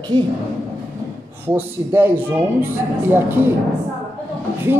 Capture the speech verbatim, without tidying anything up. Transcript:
Aqui fosse dez ohms e aqui vinte.